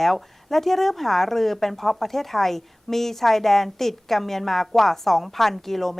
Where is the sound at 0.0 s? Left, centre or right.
Centre.